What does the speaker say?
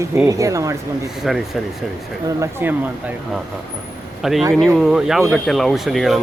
ಹೆರಿಗೆ ಎಲ್ಲ ಮಾಡಿಸ್ಕೊಂಡಿದ್ರು. ಸರಿ ಸರಿ ಸರಿ ಸರಿ. ಅದು ಲಕ್ಷ್ಮಿ ಅಮ್ಮ ಅಂತ ಹೇಳಿ. ಹಾಂ ಹಾಂ ಹಾಂ ಅದೇ ಈಗ ನೀವು ಯಾವುದಕ್ಕೆಲ್ಲ ಔಷಧಿಗಳನ್ನು?